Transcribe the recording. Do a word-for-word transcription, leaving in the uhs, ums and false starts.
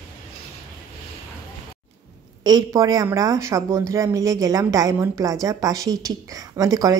এরপরে আমরা সব বন্ধুরা মিলে গেলাম ডায়মন্ড প্লাজা, পাশেই ঠিক আমাদের কলেজ।